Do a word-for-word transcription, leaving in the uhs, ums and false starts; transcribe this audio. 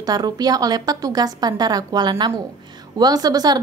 Rupiah oleh petugas Bandara Kuala Namu. Uang sebesar